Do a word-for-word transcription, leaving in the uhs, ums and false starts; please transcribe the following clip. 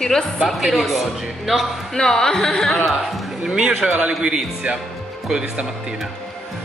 Rossi. Batte di Goji. No. No. Allora, il mio c'aveva la liquirizia, quello di stamattina.